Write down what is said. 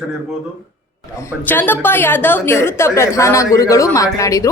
ಇರ್ಬೋದು, ಗ್ರಾಮ ಪಂಚಾಯತ್. ಚಂದಪ್ಪ ಯಾದವ್, ನಿವೃತ್ತ ಪ್ರಧಾನ ಗುರುಗಳು ಮಾತನಾಡಿದರು.